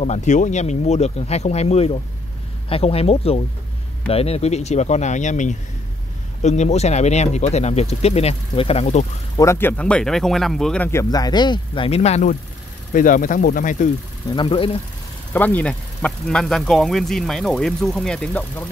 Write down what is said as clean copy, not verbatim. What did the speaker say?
Còn bản thiếu anh em mình mua được 2020 rồi, 2021 rồi. Đấy, nên là quý vị chị bà con nào anh em mình ưng cái mẫu xe nào bên em thì có thể làm việc trực tiếp bên em với Khả Đăng ô tô. Ô, đăng kiểm tháng 7 năm 2025 với cái đăng kiểm dài thế, dài miên man luôn. Bây giờ mới tháng 1 năm 24, năm rưỡi nữa. Các bác nhìn này, mặt màn dàn cò nguyên zin, máy nổ êm du không nghe tiếng động các bác.